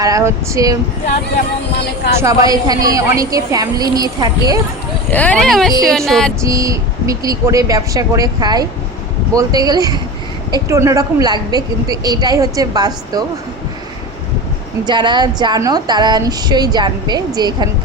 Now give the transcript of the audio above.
তারা হচ্ছে সবাই এখানে অনেকে ফ্যামিলি নিয়ে থাকে, অনেকে সবজি বিক্রি করে ব্যবসা করে খায়। বলতে গেলে একটু অন্যরকম লাগবে, কিন্তু এটাই হচ্ছে বাস্তব। যারা জানো তারা নিশ্চয়ই জানবে যে এখানকার।